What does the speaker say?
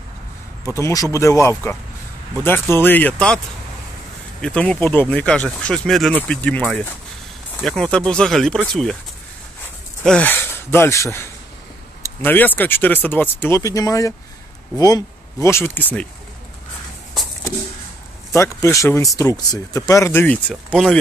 Тому що буде вавка. Бо дехто лиє ТАТ і тому подобне. І каже, щось медленно підіймає. Як воно в тебе взагалі працює? Далі. Навіска 420 кг піднімає, ВОМ двошвидкісний. Так пише в інструкції. Тепер дивіться, по навісці.